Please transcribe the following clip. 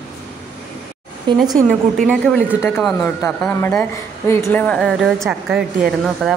പിന്നെ ചിന്നുക്കുട്ടീനെയൊക്കെ വിളിച്ചിട്ടൊക്കെ വന്നു കേട്ടോ. അപ്പോൾ നമ്മുടെ വീട്ടിൽ ഒരു ചക്ക കിട്ടിയായിരുന്നു. അപ്പോൾ.